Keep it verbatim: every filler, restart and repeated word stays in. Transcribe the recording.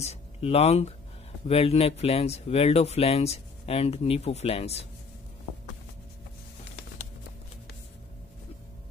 Long weld neck flange, weldo flange and Nippo flange.